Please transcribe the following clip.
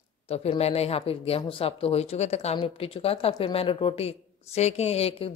तो फिर मैंने यहाँ फिर गेहूँ साफ तो हो ही चुके थे, काम निपट चुका था। फिर मैंने रोटी सेकी, एक।